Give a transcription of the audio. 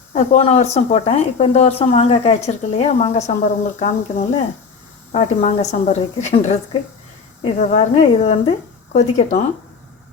அது போன வருஷம் போட்டேன். இப்போ இந்த வருஷம் மாங்காய் காய்ச்சிருக்கு இல்லையா, மாங்காய் சாம்பார் உங்களுக்கு காமிக்கணும்ல, பாட்டி மாங்காய் சாம்பார் வைக்கிறேன்றதுக்கு. இதை பாருங்கள், இது வந்து கொதிக்கட்டும்.